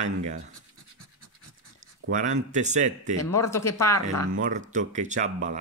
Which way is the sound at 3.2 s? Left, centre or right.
Centre.